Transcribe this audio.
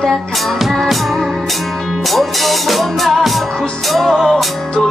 だから。音もなくそっと。